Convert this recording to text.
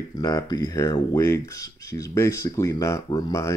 Nappy hair wigs. She's basically not reminding.